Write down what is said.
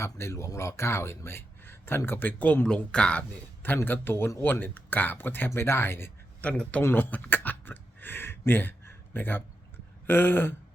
พในหลวงร.9เห็นไหมท่านก็ไปก้มลงกราบเนี่ยท่านก็ตัวอ้วนๆเนี่ยกราบก็แทบไม่ได้เนี่ยท่านก็ต้องนอนกราบ เนี่ยนะครับ เออ